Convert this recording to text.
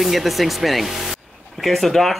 We can get this thing spinning. Okay, so Doc